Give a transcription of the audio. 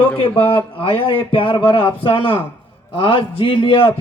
के बाद आया ये प्यार भरा अफसाना, आज जी लिया।